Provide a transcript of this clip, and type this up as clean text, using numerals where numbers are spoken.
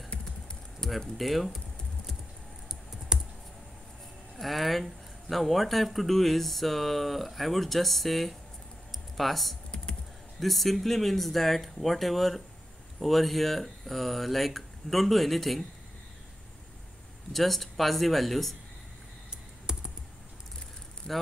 webdev. And now what I have to do is I would just say pass. This simply means that whatever over here, like don't do anything, just pass the values. Now